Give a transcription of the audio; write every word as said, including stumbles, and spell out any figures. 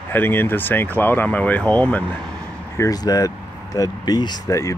Heading into Saint Cloud on my way home, and here's that, that beast that you